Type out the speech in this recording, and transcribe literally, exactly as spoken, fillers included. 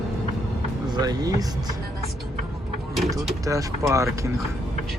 Заїзд. На наступному повороті І тут теж паркінг.